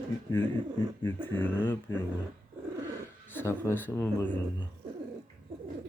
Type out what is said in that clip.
Ütüyle yapıyor bu. Safrası mı bozuldu?